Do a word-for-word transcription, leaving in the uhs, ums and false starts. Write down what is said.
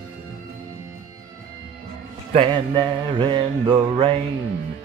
Stand there in the rain.